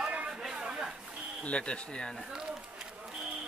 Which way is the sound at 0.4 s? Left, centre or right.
Centre.